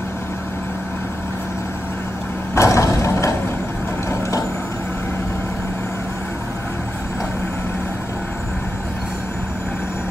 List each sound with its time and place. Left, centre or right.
2.5 s vehicle: left